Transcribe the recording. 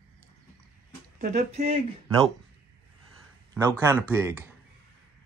That a pig? Nope. No kind of pig.